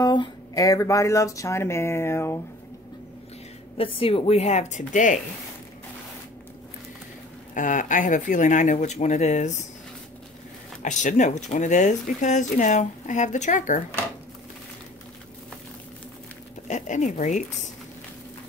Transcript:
Everybody loves China Mail. Let's see what we have today. I have a feeling I know which one it is. I should know which one it is because, you know, I have the tracker. But at any rate,